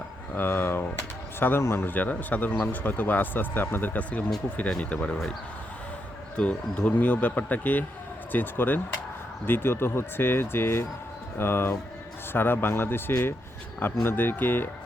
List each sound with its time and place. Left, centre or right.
0.3 s a man's voice: left
6.3 s a man's voice: centre